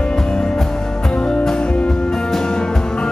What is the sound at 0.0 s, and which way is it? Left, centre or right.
Music, left.